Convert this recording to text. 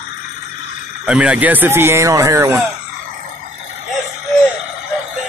I mean, I guess if he ain't on heroin.